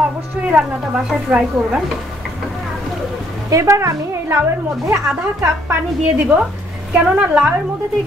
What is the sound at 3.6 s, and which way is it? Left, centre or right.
A woman's voice, right.